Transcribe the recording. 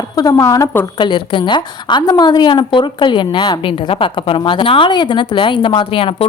அற்புதமான பொருட்கள் இருக்குங்க. அந்த மாதிரியான பொருட்கள் என்ன அப்படின்றத பார்க்க போறோம். அது நாளைய தினத்துல இந்த மாதிரியான